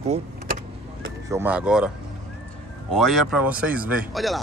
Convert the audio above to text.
Filmar agora. Olha pra vocês verem. Olha lá.